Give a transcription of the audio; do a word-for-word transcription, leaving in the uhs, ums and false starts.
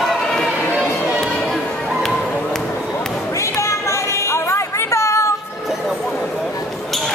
Rebound, ladies. All right, rebound.